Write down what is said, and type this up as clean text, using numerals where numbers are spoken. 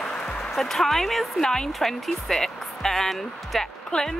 The time is 9:26 and Declan